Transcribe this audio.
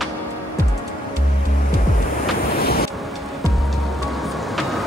(no speech)